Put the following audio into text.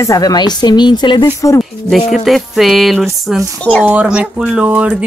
Avem aici semințele de flori. De câte feluri sunt, forme, culori.